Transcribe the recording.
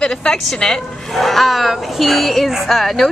Bit affectionate. He is no